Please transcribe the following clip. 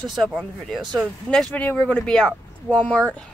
Us up on the video. So next video we're going to be at Walmart.